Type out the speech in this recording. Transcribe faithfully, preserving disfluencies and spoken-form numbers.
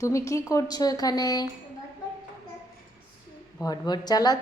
তুমি কি করছো এখানে? ভটভট চালা।